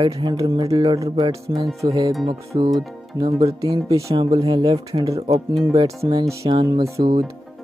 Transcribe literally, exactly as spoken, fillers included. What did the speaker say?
Right hander middle order batsman Sohaib Maqsood. Number तीन पे शामिल हैं left hander opening batsman Shan Masood.